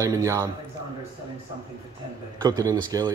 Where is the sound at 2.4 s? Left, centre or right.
Centre.